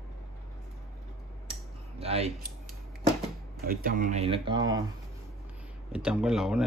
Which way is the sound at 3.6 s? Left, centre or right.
Right.